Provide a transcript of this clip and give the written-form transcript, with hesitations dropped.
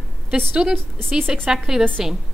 The student sees exactly the same.